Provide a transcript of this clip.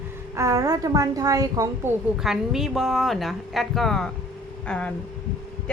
รัฐบาลไทยของปู่ขุขันธ์มีบอนะแอดก็